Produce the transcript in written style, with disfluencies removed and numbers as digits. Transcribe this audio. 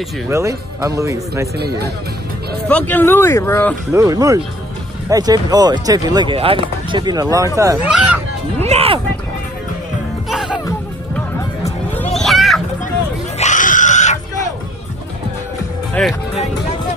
Willie? I'm Luis. Nice to meet you. Fucking Louis, bro. Louis. Hey, Chippy. Oh, Chippy, look at I haven't Chippy in a long time. No! Hey.